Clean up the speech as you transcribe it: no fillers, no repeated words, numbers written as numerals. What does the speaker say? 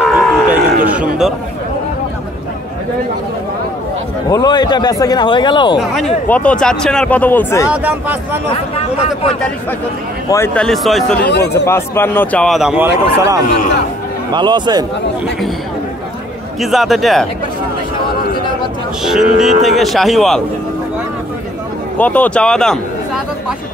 দুটাই কিন্তু সুন্দর। হলো এটা বেচা কিনা হয়ে গেল? কত চাচ্ছেন আর কত বলছে? 45-46 বলছে, 55 চাওয়া দাম। ওয়ালাইকুম সালাম, ভালো আছেন? কি জাত এটা? সিন্ধি থেকে শাহিওয়াল। কত চাওয়া দাম?